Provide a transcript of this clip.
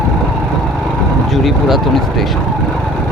জুড়ি পুরাতন স্টেশন।